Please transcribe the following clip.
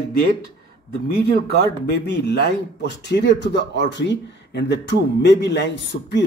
That the medial cord may be lying posterior to the artery and the two may be lying superior.